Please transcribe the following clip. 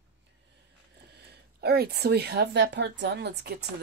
Alright, so we have that part done. Let's get to